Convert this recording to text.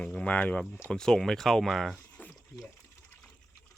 มาอยู่ครับขนส่งไม่เข้ามา เหี้ย